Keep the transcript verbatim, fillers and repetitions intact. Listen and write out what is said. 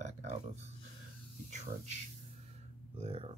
Back out of the trench there.